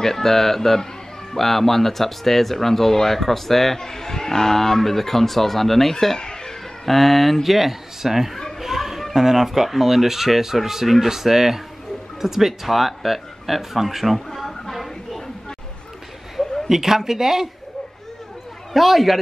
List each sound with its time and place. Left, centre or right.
0.0 s speech: centre
6.1 s a sound: centre
6.9 s speech: centre
8.5 s children playing: centre
9.1 s speech: centre
16.6 s speech: centre
18.7 s a man's voice: centre